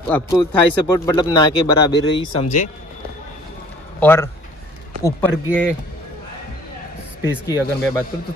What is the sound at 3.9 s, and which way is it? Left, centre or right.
Speech, centre.